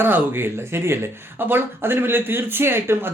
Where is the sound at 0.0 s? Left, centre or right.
Right.